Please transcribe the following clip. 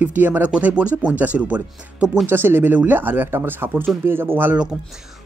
50 EMA কোথায় পড়ছে? 50-এর উপরে। তো 50-এর লেভেলে উঠলে আরও একটা আমরা সাপোর্ট জোন পেয়ে যাবো ভালো রকম।